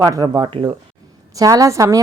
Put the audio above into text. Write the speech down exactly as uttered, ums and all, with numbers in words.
Water bottle. చాలా సమయం.